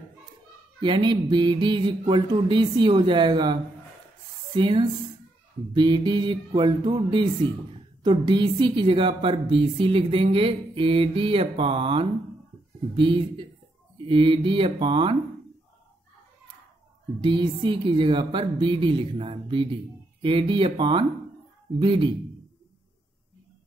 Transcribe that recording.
यानी BD is equal to DC हो जाएगा। Since BD is equal to DC, तो DC की जगह पर BC लिख देंगे, AD upon DC की जगह पर BD लिखना है, BD, AD upon BD।